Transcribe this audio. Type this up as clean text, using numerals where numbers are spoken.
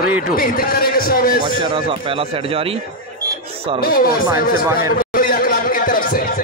3-2। करेंगे सर्विस। मुबशर रजा, पहला सेट जारी, सर्विस लाइन से बाहर। क्लब की तरफ से।